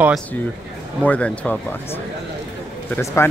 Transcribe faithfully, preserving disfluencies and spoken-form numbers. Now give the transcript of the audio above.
Cost you more than twelve bucks. So this